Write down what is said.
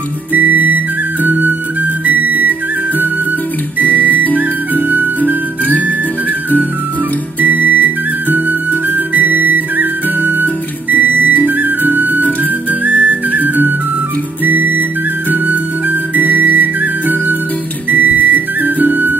(no speech)